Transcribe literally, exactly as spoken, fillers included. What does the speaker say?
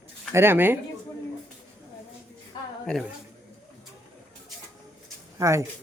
വരാമേ, വരാമേ. Hi.